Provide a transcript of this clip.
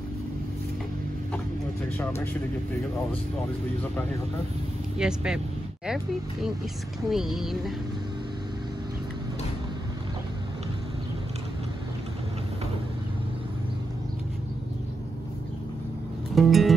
I'm gonna take a shower. Make sure they get big all these leaves up out here, okay? Yes, babe. Everything is clean.